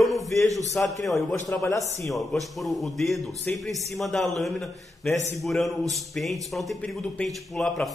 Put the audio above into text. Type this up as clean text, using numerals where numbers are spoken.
Eu não vejo, sabe, que nem, ó, eu gosto de trabalhar assim, ó, eu gosto de pôr o dedo sempre em cima da lâmina, né, segurando os pentes, para não ter perigo do pente pular para